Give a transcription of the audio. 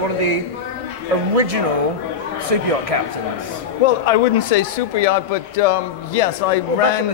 One of the original superyacht captains. Well, I wouldn't say superyacht, but yes, I ran.